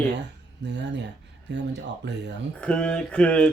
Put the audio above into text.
เนื้อเนี่ยเนื้อมันจะออกเหลือง คือ